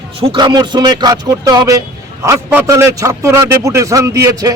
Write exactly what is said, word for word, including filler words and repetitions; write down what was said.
শুকা মরশুমে কাজ করতে হবে। হাসপাতালে ছাত্ররা ডেপুটেশন দিয়েছে।